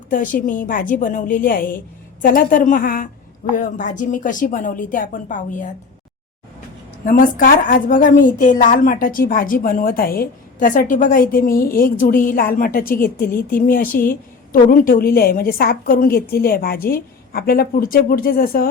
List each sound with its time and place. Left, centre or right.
0.1 s a woman's voice: left
7.0 s a woman's voice: left